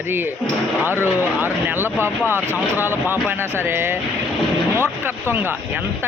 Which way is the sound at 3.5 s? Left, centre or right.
Right.